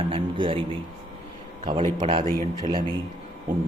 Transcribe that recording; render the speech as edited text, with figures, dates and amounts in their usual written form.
நன்கு அறிவேன். கவலைப்படாத என் செல்லமே, உன்